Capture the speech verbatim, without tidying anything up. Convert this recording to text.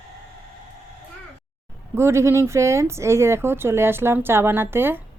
Good evening friends, এই যে দেখো চলে আসলাম চা বানাতে।